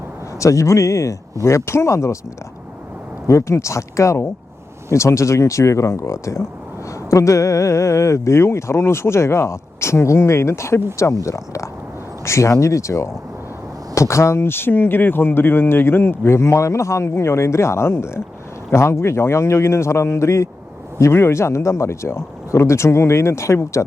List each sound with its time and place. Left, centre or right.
0.3 s speech: left
3.2 s speech: left